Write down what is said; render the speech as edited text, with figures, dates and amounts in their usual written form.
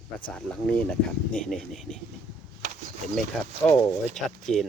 ปราสาทหลังนี้นะครับ นี่นี่นี่นี่ เห็นไหมครับ โอ้ชัดเจน